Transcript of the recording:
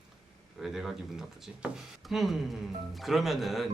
왜 내가 기분 나쁘지? 그러면은.